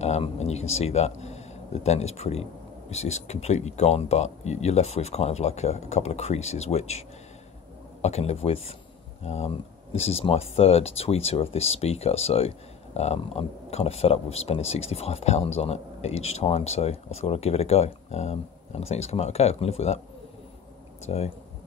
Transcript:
And you can see that the dent is it's completely gone, but you're left with kind of like a couple of creases, which I can live with. This is my third tweeter of this speaker, so I'm kind of fed up with spending £65 on it each time, so I thought I'd give it a go, and I think it's come out okay. I can live with that. So.